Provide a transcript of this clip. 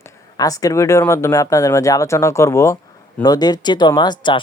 আজকের ভিডিওর মাধ্যমে আপনাদের মাঝে আলোচনা করব নদীর চিতল মাছ চাষ।